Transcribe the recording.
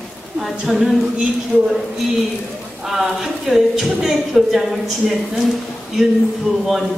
저는 이 학교의 초대 교장을 지냈던 윤부원.